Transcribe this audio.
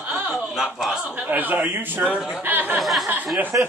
Not possible. Are you sure? Yeah.